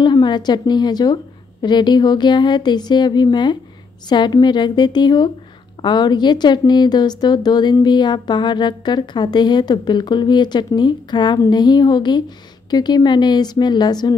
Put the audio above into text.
हमारा चटनी है जो रेडी हो गया है। तो इसे अभी मैं साइड में रख देती हूँ। और ये चटनी दोस्तों 2 दिन भी आप बाहर रख कर खाते हैं तो बिल्कुल भी ये चटनी ख़राब नहीं होगी, क्योंकि मैंने इसमें लहसुन।